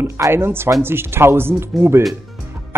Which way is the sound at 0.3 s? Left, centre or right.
Right.